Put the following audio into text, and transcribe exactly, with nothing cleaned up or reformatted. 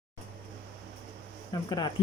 นำกระดาษที่